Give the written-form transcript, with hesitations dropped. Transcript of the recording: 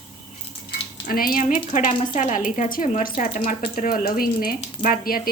અને અહીંયા મેં ખડા મસાલા લીધા છે, મરચાં, તમાલપત્ર, લવિંગને બાદિયા.